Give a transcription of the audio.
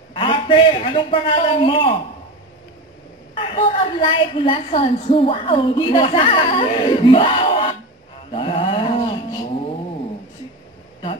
Ate, anong pangalan mo? Full of life lessons. Wow! Dito sa Dutch. Oh.